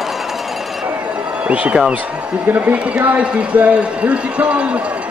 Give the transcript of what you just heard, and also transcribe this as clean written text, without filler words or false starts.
Here she comes. She's gonna beat the guy, she says. Here she comes.